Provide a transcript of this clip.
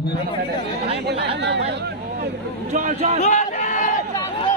चल चल।